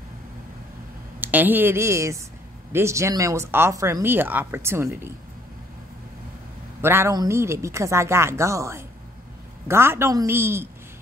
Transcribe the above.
And here it is. This gentleman was offering me an opportunity. But I don't need it because I got God. God don't need